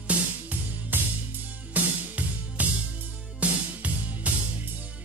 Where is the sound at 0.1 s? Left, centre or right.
Right.